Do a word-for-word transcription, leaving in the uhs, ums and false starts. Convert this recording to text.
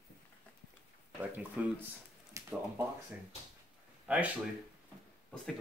That concludes the unboxing. Actually, let's take a